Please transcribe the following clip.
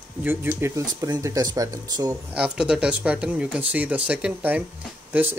It will print the test pattern. So after the test pattern, you can see the second time this